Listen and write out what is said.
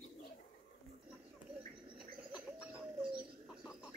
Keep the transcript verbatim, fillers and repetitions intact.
(no speech)